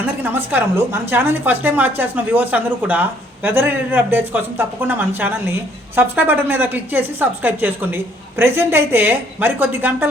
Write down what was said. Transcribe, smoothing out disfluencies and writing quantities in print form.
అందరికీ నమస్కారములు. మన ఛానల్ని first time watch చేస్తున్న వ్యూవర్స్ అందరూ కూడా weather related updates కోసం తప్పకుండా మన ఛానల్ని సబ్స్క్రైబ్ బటన్ మీద క్లిక్ చేసి సబ్స్క్రైబ్ చేసుకోండి. ప్రెసెంట్ అయితే మరికొద్ది గంటల.